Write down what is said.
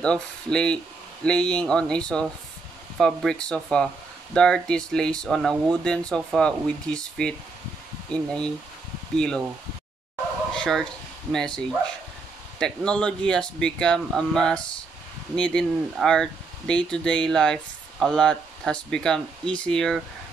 Of laying on a soft fabric sofa, the artist lays on a wooden sofa with his feet in a pillow. Short message. Technology has become a must need in our day-to-day life. A lot has become easier.